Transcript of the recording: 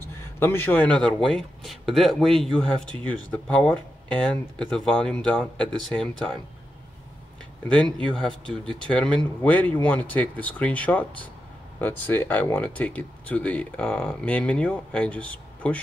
Let me show you another way, but that way you have to use the power and the volume down at the same time. And then you have to determine where you want to take the screenshot. Let's say I want to take it to the main menu. I just push.